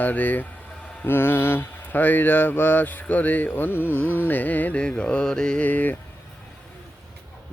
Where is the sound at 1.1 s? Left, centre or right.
Left.